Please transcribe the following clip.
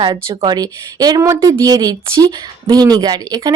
সাহায্য করে। এর মধ্যে দিয়ে দিচ্ছি ভিনিগার। এখানে।